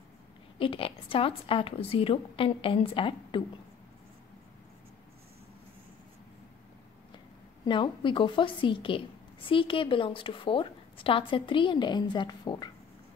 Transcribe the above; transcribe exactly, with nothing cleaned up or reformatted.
It starts at zero and ends at two. Now we go for C K. C K belongs to four, starts at three and ends at four.